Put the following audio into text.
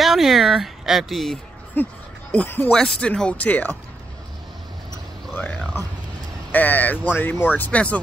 Down here at the Westin Hotel. Well, as one of the more expensive